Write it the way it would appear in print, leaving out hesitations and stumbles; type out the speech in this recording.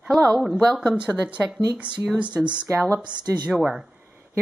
Hello and welcome to the techniques used in Scallops du Jour.